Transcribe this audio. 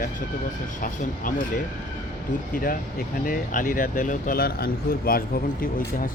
100 বছর শাসন আমলে তুর্কিরা এখানে আলী রাদিয়াল্লাহু তাআলা আনহুর বাসভবনটি ঐতিহাসিক।